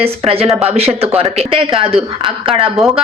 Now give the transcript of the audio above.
ప్రజల భవిష్యత్తు కొరకే. అంతేకాదు, అక్కడ.